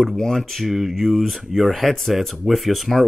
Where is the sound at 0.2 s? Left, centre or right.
Centre.